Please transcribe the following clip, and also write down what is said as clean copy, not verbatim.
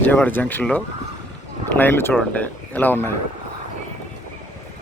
విజయవాడ జంక్షన్లో లైన్లు చూడండి ఎలా ఉన్నాయో.